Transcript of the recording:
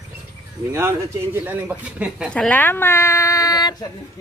Mingaw na si Angel aning bakit. Salamat.